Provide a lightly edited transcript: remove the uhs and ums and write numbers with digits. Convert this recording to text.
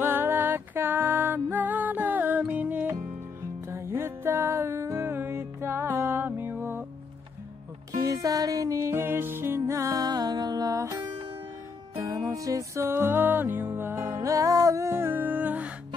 らかな波にたゆたう痛みを置き去りにしながら楽しそうに笑う。